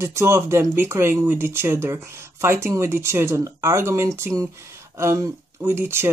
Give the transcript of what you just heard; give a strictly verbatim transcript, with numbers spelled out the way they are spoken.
The two of them bickering with each other, fighting with each other, argumenting um, with each other.